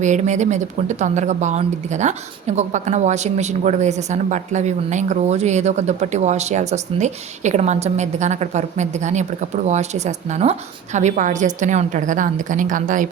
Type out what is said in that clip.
వేడి మీదే మెదుపుకుంటే తొందరగా బాగుండిద్ది కదా. ఇంకొక పక్కన వాషింగ్ మిషన్ కూడా వేసేసాను. బట్టలు అవి ఉన్నాయి. ఇంకా రోజు ఏదో ఒక దుప్పటి వాష్ చేయాల్సి వస్తుంది. ఇక్కడ మంచం మీద కానీ అక్కడ పరుపు మీద కానీ ఎప్పటికప్పుడు వాష్ చేసేస్తున్నాను. అవి పాడు చేస్తూనే ఉంటాడు కదా, అందుకని ఇంక అంతా.